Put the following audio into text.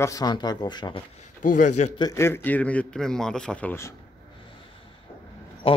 Sanitar qovşağı. Bu vəziyyətdə ev 27 min manata satılır.